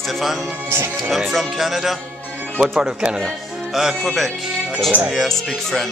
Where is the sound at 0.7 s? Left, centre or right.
Right.